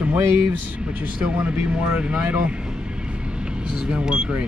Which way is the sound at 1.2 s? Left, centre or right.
Right.